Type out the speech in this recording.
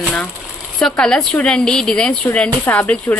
So colours చూడండి, designs చూడండి, fabric చూడండి.